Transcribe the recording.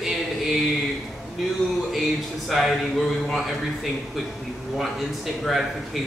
In a new age society where we want everything quickly, we want instant gratification.